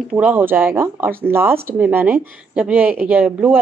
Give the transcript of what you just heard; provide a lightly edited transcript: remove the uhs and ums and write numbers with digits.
पूरा हो जाएगा। और लास्ट में मैंने जब ये ब्लू।